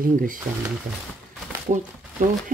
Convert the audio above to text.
것이랍니다. 꽃도.